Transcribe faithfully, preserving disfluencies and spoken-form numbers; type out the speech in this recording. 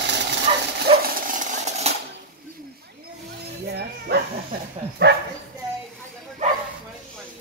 Yes. This day, December tenth, twenty twenty.